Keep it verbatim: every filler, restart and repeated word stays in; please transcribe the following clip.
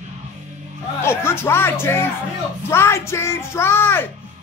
Oh, good drive, James. Drive, James, drive.